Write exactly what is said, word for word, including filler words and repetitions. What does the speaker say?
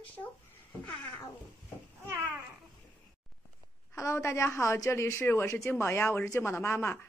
Hello，大家好，这里是我是金宝丫，我是金宝的妈妈。